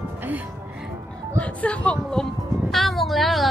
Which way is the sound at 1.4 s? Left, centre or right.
Centre.